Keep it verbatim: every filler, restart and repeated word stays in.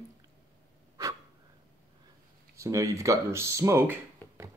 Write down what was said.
So now you've got your smoke.